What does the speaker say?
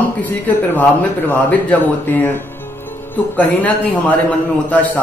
हम किसी के प्रभाव में प्रभावित जब होते हैं तो कहीं ना कहीं हमारे मन में होता है।